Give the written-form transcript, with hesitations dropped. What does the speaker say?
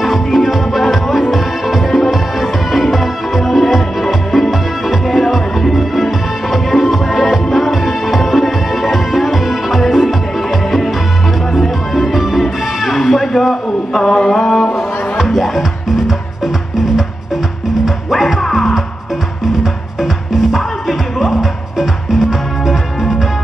Sin ti yo no puedo estar, te falta de sentido, quiero tenerte, yo quiero verte, porque tú eres mami, quiero tenerte, mami, para decirte que me pasé muerte. Pues yo, oh, yeah. ¡Huepa! ¿Saben quién llegó?